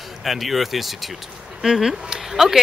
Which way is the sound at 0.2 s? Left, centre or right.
Centre.